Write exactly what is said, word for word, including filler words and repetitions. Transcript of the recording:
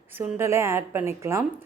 சுண்டலை add பண்ணிக்கலாம்.